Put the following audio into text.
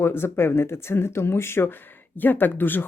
запевнити, це не тому, що я так дуже.